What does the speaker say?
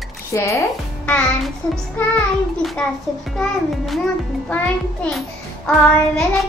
Share and subscribe, because subscribe is the most important thing. और bell.